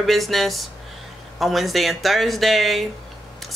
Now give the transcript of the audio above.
Business on Wednesday and Thursday.